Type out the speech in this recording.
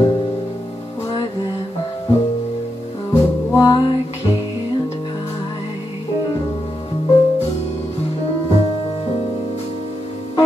Why then, oh, why can't I?